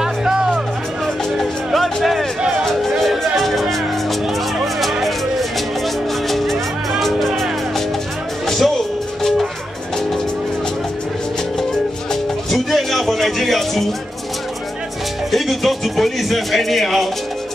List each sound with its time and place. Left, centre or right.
0.0 s music: centre
1.0 s music: centre
6.2 s music: centre
8.5 s music: centre
12.1 s music: centre
15.3 s speech: centre